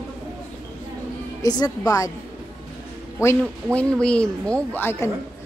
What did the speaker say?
It's not bad. When we move, I can.